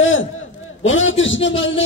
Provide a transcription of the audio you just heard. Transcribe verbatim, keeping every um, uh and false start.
बोलो कृष्ण बलदेव।